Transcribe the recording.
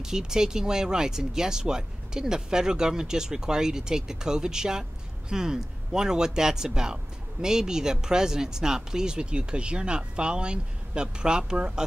Keep taking away rights. And guess what? Didn't the federal government just require you to take the COVID shot? Wonder what that's about. Maybe the president's not pleased with you because you're not following the proper